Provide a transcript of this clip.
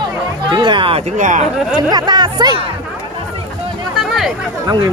Trứng gà, trứng gà. Trứng gà ta xinh. 5.000.